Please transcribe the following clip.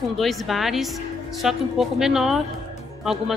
Com dois bares, só que um pouco menor, algumas